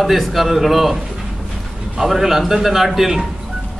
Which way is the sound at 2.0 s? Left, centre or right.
Centre.